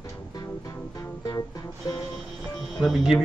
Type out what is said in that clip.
Let me give